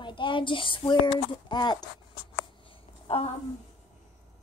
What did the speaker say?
My dad just sweared at.